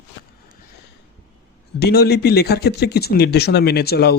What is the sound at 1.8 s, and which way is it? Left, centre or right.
Speech, left.